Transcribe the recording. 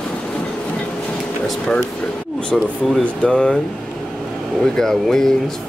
That's perfect. So the food is done. We got wings,